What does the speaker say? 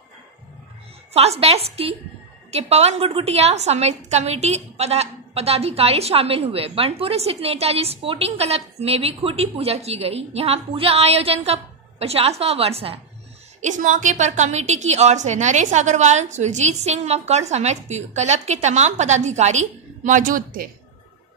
Fast बैस के पवन गुटगुटिया समेत committee पदाधिकारी शामिल हुए। बर्नपुर स्थित नेताजी स्पोर्टिंग क्लब में भी खूंटी पूजा की गई। यहां पूजा आयोजन का 50वां वर्ष है। इस मौके पर कमेटी की ओर से नरेश अग्रवाल, सुरजीत सिंह मक्कड़ समेत क्लब के तमाम पदाधिकारी मौजूद थे।